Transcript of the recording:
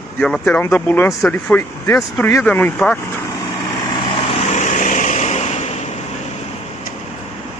E a lateral da ambulância ali foi destruída no impacto.